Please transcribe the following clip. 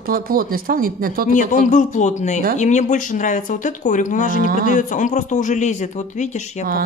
Плотный стал, не тот, Нет, он был плотный. Да? И мне больше нравится вот этот коврик, но у нас же не продается. Он просто уже лезет. Вот видишь, я